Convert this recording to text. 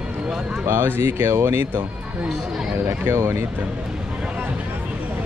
Wow, sí, quedó bonito. La verdad quedó bonito.